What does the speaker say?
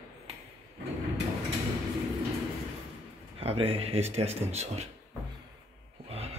Abre este ascensor. Wow.